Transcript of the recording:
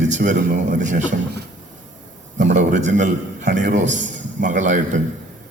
തിരിച്ചു വരുന്നു. അതിനുശേഷം നമ്മുടെ ഒറിജിനൽ ഹണി റോസ് മകളായിട്ട്.